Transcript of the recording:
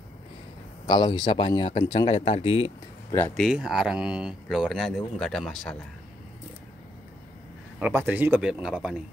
Kalau hisapannya kenceng kayak tadi, berarti arang blowernya itu nggak ada masalah. Lepas dari sini juga nggak apa-apa nih.